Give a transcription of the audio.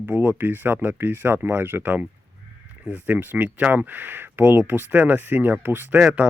Було 50 на 50 майже там з цим сміттям, полупусте насіння, пусте там.